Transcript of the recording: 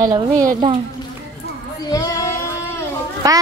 Là vì đa.